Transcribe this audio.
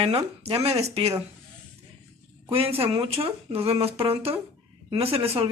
Bueno, ya me despido. Cuídense mucho, nos vemos pronto. No se les olvide.